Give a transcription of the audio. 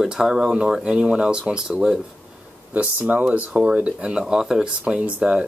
Where Tyrel nor anyone else wants to live. The smell is horrid, and the author explains that